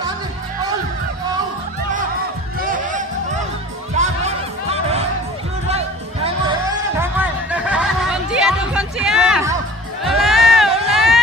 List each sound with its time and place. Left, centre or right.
2.6 s music: right
5.7 s music: centre
7.0 s a sound: centre
10.0 s run: centre